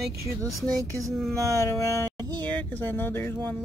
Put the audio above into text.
Make sure the snake is not around here, because I know there's one.